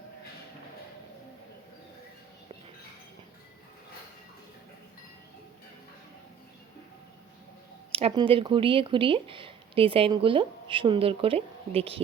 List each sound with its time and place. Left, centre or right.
7.9 s speech: right